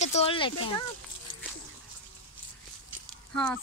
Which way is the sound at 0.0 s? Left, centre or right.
Centre.